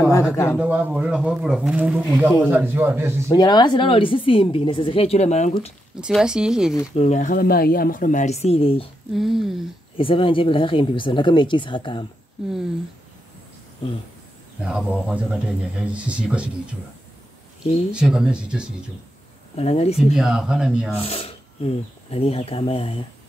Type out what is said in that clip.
Wakhakenda wabolelakho ibulafu umundu ukundi akhuwa sali siwate sisi. Unyala wasilola oli sisimbi ne sesikhechule mangu ta. Siwasikhilila. Akhaba mayi ama khuloma ali sileyi. Ese banjebile khakhimbi busa nakamechi sekhakama. Nakhaba wakhonza kata enyekhe sisiko silichula. Sie kametsi sicho sichula. Balanga lisi. Kimyakha na myakha. Nani khakama yaya.